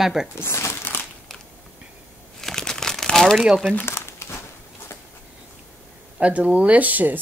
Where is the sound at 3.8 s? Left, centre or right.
Left.